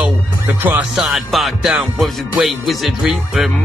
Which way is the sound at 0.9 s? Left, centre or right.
Centre.